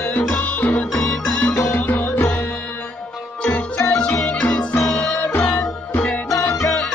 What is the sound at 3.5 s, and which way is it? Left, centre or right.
Music, left.